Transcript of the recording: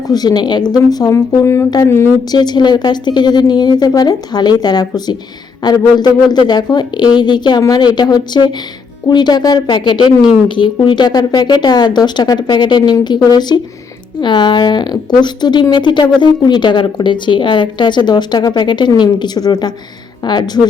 খুশি নেই, একদম সম্পূর্ণটা নুচে ছেলের কাছ থেকে যদি নিয়ে নিতে পারে তাহলেই তারা খুশি। আর বলতে বলতে দেখো এই দিকে আমার এটা হচ্ছে 20 টাকার প্যাকেটের নিমকি, 20 টাকার প্যাকেট আর 10 টাকার প্যাকেটের নিমকি করেছি। আর কস্তুরি মেথিটা বোধহয় 20 টাকার করেছি, আর একটা আছে 10 টাকা প্যাকেটের নিমকি ছোটোটা। আর ঝুরি।